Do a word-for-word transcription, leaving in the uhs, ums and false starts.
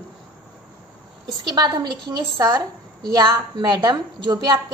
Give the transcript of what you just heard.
इसके बाद हम लिखेंगे सर या मैडम, जो भी आपके।